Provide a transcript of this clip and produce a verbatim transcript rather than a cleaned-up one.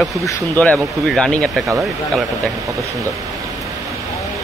খুবই সুন্দর এবং খুবই রানিং একটা কালার। কালারটা দেখেন কত সুন্দর।